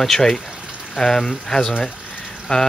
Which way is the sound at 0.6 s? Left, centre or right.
Right.